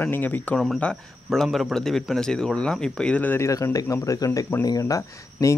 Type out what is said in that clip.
நீங்கள் விற்கணும்டா விளம்பரப்படுத்தி விற்பனை செய்து கொள்ளலாம். இப்போ இதில் தெரிகிற கண்டெக்ட் நம்பருக்கு கண்டெக்ட் பண்ணிங்கன்னா நீங்கள்.